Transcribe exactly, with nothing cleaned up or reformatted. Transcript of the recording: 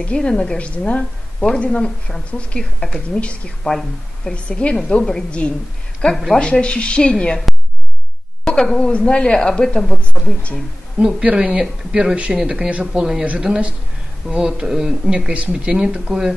Сергеевна награждена орденом французских академических пальм. Лариса Сергеевна, добрый день. Как ваши добрый день. Ощущения? Как вы узнали об этом вот событии? Ну, первое, первое ощущение, это, конечно, полная неожиданность. Вот, э, некое смятение такое.